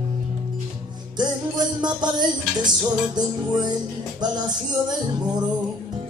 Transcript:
Tengo el mapa del tesoro, tengo el palacio del moro.